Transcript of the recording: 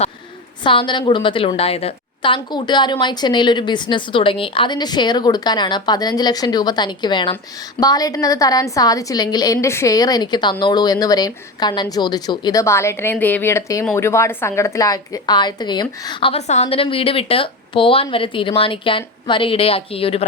സാന്ത്വനം കുടുംബത്തിലുണ്ടായത്. താൻ കൂട്ടുകാരുമായി ചെന്നൈയിൽ ഒരു ബിസിനസ് തുടങ്ങി, അതിന്റെ ഷെയർ കൊടുക്കാനാണ് 15 ലക്ഷം രൂപ തനിക്ക് വേണം. ബാലേട്ടൻ അത് തരാൻ സാധിച്ചില്ലെങ്കിൽ എന്റെ ഷെയർ എനിക്ക് തന്നോളൂ എന്ന് വരെയും കണ്ണൻ ചോദിച്ചു. ഇത് ബാലേട്ടനെയും ദേവിയിടത്തെയും ഒരുപാട് സങ്കടത്തിലാക്കി ആഴ്ത്തുകയും അവർ സാന്ത്വനം വീട് വിട്ട് പോവാൻ വരെ തീരുമാനിക്കാൻ വരെ ഇടയാക്കി ഈ ഒരു.